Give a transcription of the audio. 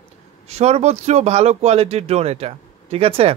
সর্বোচ্চ ভালো কোয়ালিটির ড্রোন এটা, ঠিক আছে।